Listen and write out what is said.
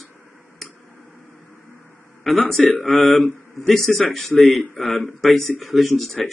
And that's it. This is actually basic collision detection.